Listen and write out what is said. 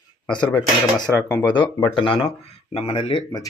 ಮೊಸರು ಬೇಕಂದರೆ ಮೊಸರು ಹಾಕ್ಕೊಬೋದು, ಬಟ್ ನಾನು ನಮ್ಮ ಮನೇಲಿ ಮಜ್ಜಿಗೆ.